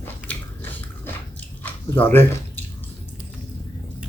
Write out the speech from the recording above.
สุดยอดเลย